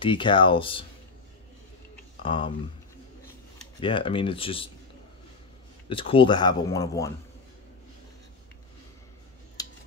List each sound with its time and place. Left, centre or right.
0.0 s speech: centre
2.2 s speech: centre
3.8 s speech: centre
5.9 s speech: centre
9.6 s a sound: centre